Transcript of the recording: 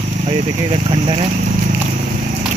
और ये देखिए इधर खंडर है।